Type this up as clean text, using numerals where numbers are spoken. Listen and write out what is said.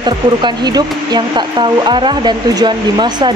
Keterpurukan hidup yang tak tahu arah dan tujuan di masa.